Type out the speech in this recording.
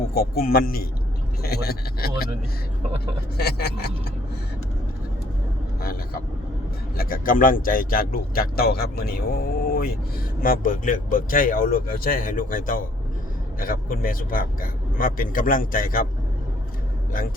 ควบคุมมันนี่ โอนโอนนี่ มาแล้วครับ แล้วก็กำลังใจจากลูกจากเต้าครับมื้อนี้โอ้ยมาเบิกเลิกเบิกชัยเอาลูกเอาชัยให้ลูกให้เต้านะครับ คุณแม่สุภาพก็มาเป็นกำลังใจครับ หลัง